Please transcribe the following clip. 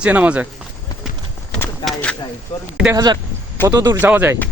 নিচে নামা যাক, দেখা যাক কত দূর যাওয়া যায়।